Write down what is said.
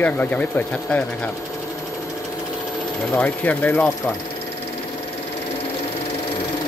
รื่องเรายังไม่เปิดชัตเตอร์นะครับ เดี๋ยวรอให้เครื่องได้รอบก่อน